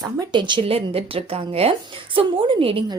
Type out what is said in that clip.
செம்ம டென்ஷனில் இருந்துட்டு இருக்காங்க. ஸோ 3 நேடிங்கள்.